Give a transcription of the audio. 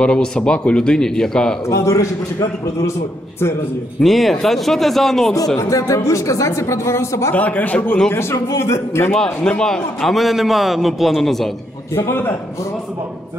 Дворову собаку людині, яка. А, до речі, почекати про дворову собаку. Це роз'єм. Ні, та що ти за анонси? Ти будеш казати про дворову собаку? Так, конечно буде, Ну, конечно буде. Нема, а в мене нема, ну, плану назад. Запам'ятай, дворова собака. Це